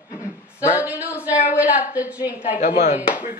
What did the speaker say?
So the loser will have to drink a Yeah, man. Guinness.